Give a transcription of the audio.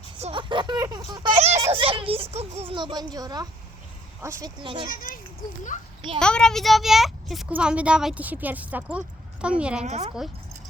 Jezus, jak blisko gówno bandziora. Oświetlenie. Gówno? Dobra, widzowie, się skuwamy, dawaj, ty się pierwszy zakuj. To mi rękę skuj.